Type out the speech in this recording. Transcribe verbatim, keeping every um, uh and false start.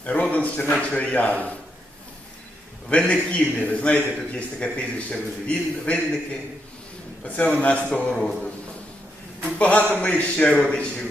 Родом з Чернечого Яру. Винниківни, ви знаєте, тут є таке прізвище Винники. Оце у нас того роду. Тут багато моїх ще родичів.